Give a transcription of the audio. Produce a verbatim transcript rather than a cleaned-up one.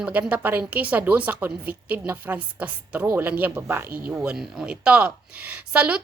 Maganda pa rin kaysa doon sa convicted na France Castro. Walang hiya babae yun. O, ito. Salute.